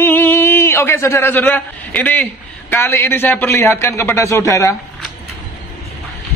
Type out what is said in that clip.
Oke saudara-saudara, ini kali ini saya perlihatkan kepada saudara.